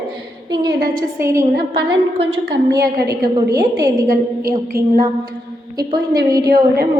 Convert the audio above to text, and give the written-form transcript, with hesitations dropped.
நீங்கள் ஏதாச்சும் செய்கிறீங்கன்னா பலன் கொஞ்சம் கம்மியாக கிடைக்கக்கூடிய தேதிகள், ஓகேங்களா? இப்போ இந்த வீடியோவோட.